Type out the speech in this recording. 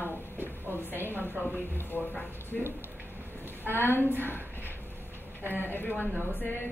All the same, and probably before Frankie too. And everyone knows it.